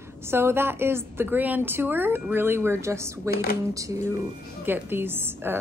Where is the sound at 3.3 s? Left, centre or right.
Left.